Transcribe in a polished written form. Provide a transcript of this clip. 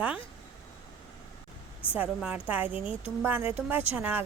Serve ಮಾಡ್ತಾ ಇದ್ದೀನಿ. ತುಂಬ ಅಂದರೆ ತುಂಬ ಚೆನ್ನಾಗಿ.